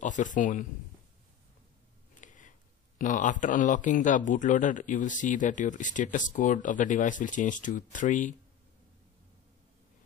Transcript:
Of your phone. Now after unlocking the bootloader, you will see that your status code of the device will change to 3.